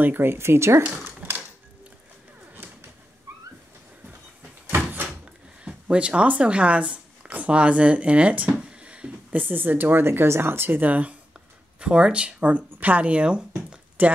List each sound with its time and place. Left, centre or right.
0.0 s speech: right
3.3 s a sound: right
4.6 s door: right
5.7 s speech: centre